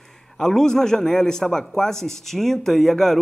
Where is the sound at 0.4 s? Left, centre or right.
Centre.